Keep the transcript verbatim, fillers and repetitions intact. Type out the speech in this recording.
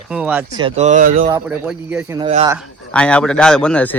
શું વાત છે! તો જો આપણે પહોંચી ગયા છીએ ને હવે આ અહીંયા આપણે દાળ બને છે.